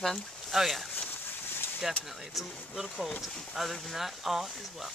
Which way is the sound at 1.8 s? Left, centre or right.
Centre.